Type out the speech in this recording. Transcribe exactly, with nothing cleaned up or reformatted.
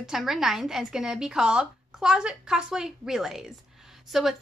September ninth, and it's gonna be called Closet Cosplay Relays. So with